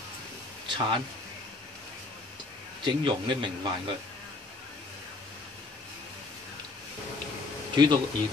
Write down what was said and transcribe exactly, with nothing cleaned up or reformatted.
鏟整溶啲明飯佢，煮到而。